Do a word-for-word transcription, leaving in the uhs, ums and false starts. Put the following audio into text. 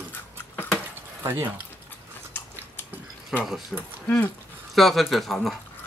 带劲啊！这样可吃，嗯，这样可解馋呐。